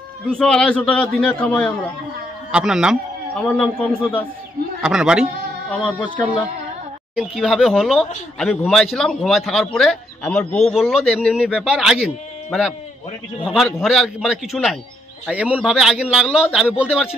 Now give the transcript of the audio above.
200-250 টাকা দিনে কামাই আমরা। আপনার নাম? আমার নাম কংস দাস। আপনার বাড়ি? আমার বচকান্দা। কিভাবে হলো, আমি ঘুমাইছিলাম, ঘুমায় থাকার পরে আমার বউ বললো যে এমনি এমনি ব্যাপার, আগুন মানে ঘরে আর মানে কিছু নাই, আর এমনভাবে আগুন লাগলো যে আমি বলতে পারছি।